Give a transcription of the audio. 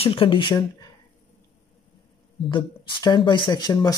Initial condition, the standby section must